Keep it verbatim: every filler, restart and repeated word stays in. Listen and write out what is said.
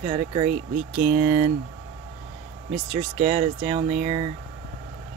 Had a great weekend. Mister Scat is down there.